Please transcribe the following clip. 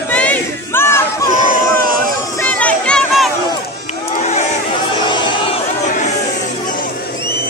Pays. Macron nous fait la guerre.